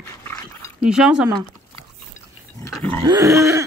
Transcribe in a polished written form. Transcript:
你凶什么？